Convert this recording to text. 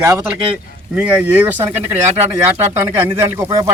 దేవతలకి మీ ఏ విషయానికంటే ఇక్కడ ఏటాడటానికి అన్ని దానికి ఉపయోగపడుతుంది.